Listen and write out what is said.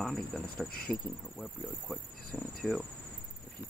Probably gonna start shaking her web really quick soon too. If she